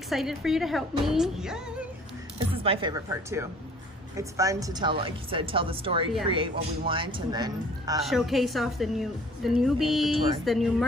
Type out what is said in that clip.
Excited for you to help me. Yay! This is my favorite part too. It's fun to tell, like you said, tell the story, create what we want, and then showcase off the newbies, the new.